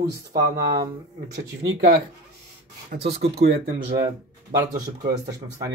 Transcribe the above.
Na przeciwnikach, co skutkuje tym, że bardzo szybko jesteśmy w stanie.